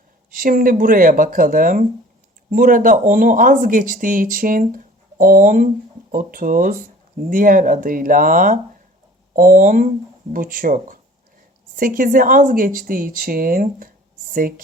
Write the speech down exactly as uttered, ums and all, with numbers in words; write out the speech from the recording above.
Şimdi buraya bakalım. Burada onu az geçtiği için on, otuz, diğer adıyla on buçuk. sekizi az geçtiği için sekiz.